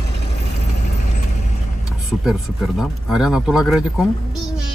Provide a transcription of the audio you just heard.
Super, super, da? Ariana, tu la grădini cum? Bine.